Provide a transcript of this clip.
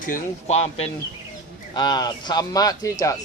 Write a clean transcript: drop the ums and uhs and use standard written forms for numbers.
ถึงความเป็น ธรรมะที่จะ